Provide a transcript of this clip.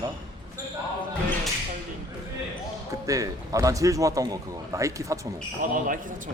그때 아, 난 제일 좋았던 거 그거 나이키 4005. 아, 나 나이키 4000.